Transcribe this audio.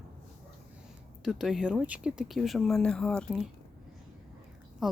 Тут огірочки такі вже в мене гарні.